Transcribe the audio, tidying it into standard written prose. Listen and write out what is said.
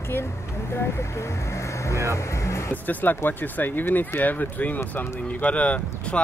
Again and try it again. Yeah. It's just like what you say, even if you have a dream or something, you gotta try.